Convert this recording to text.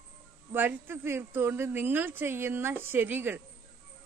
വരുത്തി തീർത്തുകൊണ്ട് നിങ്ങൾ ചെയ്യുന്ന ശരികൾ.